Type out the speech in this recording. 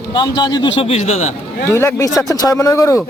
দাম চাচ্ছি 220 দাদা। 2 লাখ 20 চাচ্ছেন 6 মনের গরু।